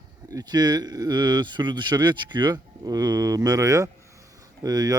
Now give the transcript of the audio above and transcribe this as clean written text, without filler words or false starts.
İki sürü dışarıya çıkıyor meraya.